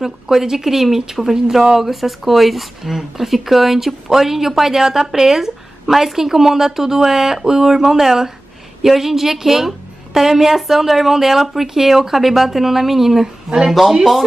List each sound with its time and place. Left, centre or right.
0.0 s a man's voice: centre